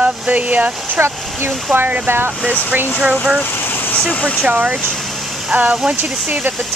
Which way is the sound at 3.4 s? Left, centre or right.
Left.